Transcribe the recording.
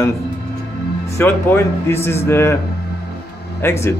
And third point, this is the exit.